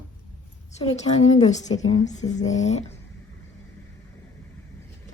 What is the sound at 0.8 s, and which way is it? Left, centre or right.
A woman's voice, left.